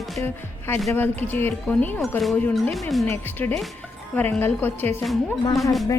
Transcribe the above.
హైదరాబాద్కి చేరుకొని ఒక రోజు ఉండి మేము నెక్స్ట్ డే వరంగల్కి వచ్చేసాము. మా హస్బెండ్.